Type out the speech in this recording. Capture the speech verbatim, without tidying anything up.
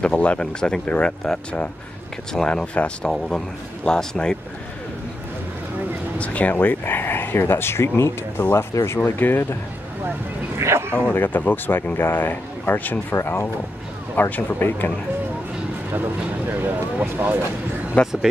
Of eleven, because I think they were at that uh, Kitsilano Fest, all of them, last night. So I can't wait. Here, that street meat to the left there is really good. Oh, they got the Volkswagen guy. Arching for owl, arching for bacon. That's the bacon.